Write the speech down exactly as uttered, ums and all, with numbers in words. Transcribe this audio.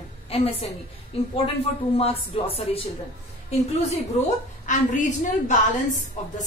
M S M E. Important for two marks glossary, children. Inclusive growth and regional balance of the